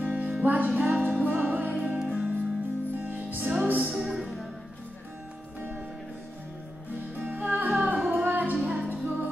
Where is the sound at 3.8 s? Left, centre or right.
Centre.